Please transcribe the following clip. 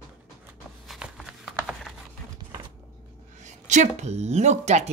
Chip looked at